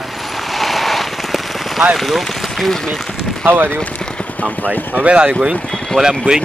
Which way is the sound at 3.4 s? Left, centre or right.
Right.